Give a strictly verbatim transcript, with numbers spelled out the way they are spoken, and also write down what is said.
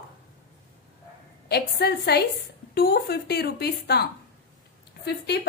X L size two fifty rupees தான். Fifty.